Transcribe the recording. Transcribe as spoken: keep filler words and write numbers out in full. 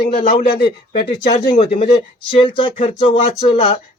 लावली आणि battery charging होते, म्हणजे सेलचा खर्च वाचला.